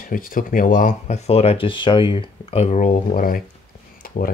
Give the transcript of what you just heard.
Which took me a while. I thought I'd just show you overall what I